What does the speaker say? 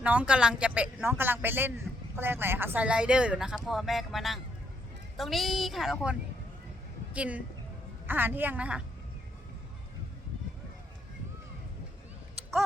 น้องกำลังไปเล่นเขาเรียกอะไรคะสไลเดอร์อยู่นะคะพ่อแม่ก็มานั่ง ตรงนี้ค่ะทุกคน กิน อาหารเที่ยงนะคะ